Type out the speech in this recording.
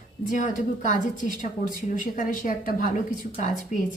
যে হয়তো কেউ কাজের চেষ্টা করছিল, সেখানে সে একটা ভালো কিছু কাজ পেয়েছে।